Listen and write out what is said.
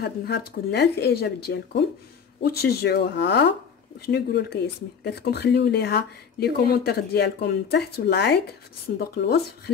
هذا النهار تكون نالت الإعجاب ديالكم وتشجعوها. وشنو يقولوا لك ياسمين؟ قالت لكم خليو ليها les commentaires ديالكم من تحت و like في صندوق الوصف.